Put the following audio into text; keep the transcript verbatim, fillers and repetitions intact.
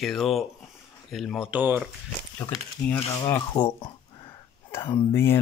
Quedó el motor, lo que tenía acá abajo también.